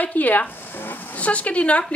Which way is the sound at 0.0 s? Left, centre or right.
Left.